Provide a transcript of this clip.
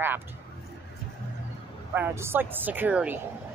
Just like the security.